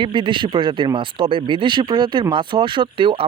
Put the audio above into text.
বিদেশি প্রজাতির মাছ। তবে বিদেশি প্রজাতির মাছ হওয়া সত্ত্বেও।